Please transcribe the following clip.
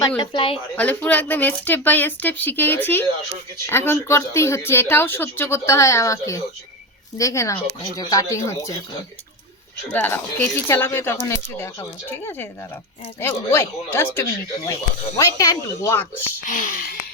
Butterfly. ফলে পুরো একদম step by step শিখে গেছি, এখন করতেই হচ্ছে, এটাও সহ্য করতে হয় আমাকে। দেখে নাও, এই যে কাটিং হচ্ছে এখন। দাঁড়াও, কেচি চালাবে তখন একটু দেখাবো, ঠিক আছে? দাঁড়াও, wait just minute, wait, wait and watch.